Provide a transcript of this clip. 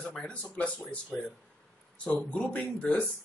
minus, so plus y square. So grouping this,